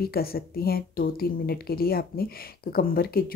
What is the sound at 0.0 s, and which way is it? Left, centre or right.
Speech, left.